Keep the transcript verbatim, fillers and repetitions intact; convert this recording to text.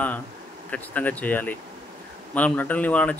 ఖచ్చితంగా చేయాలి. మనం నట్టల నివారణ.